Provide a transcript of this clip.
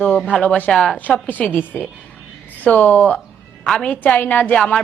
ভালোবাসা সবকিছুই দিছে। সো আমি চাই না যে আমার।